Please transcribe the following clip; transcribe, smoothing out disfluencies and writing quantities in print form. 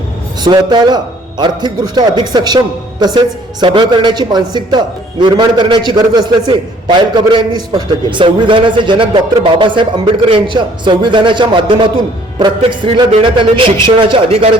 स्वतःला आर्थिकदृष्ट्या अधिक सक्षम तसेच सबळ करण्याची मानसिकता निर्माण करण्याची गरज असल्याचे पायल कबरे यांनी स्पष्ट केले. संविधानाचे जनक डॉक्टर बाबासाहेब आंबेडकर यांच्या संविधानाच्या माध्यमातून प्रत्येक स्त्रीला देण्यात आलेल्या शिक्षणाच्या अधिकाराची.